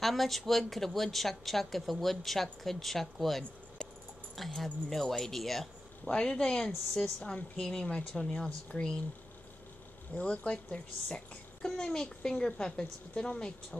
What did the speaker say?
How much wood could a woodchuck chuck if a woodchuck could chuck wood? I have no idea. Why did I insist on painting my toenails green? They look like they're sick. How come they make finger puppets, but they don't make toe